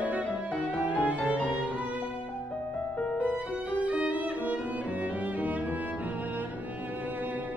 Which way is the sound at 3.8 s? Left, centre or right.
Right.